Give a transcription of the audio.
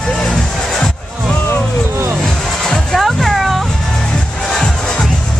Let's go, girl.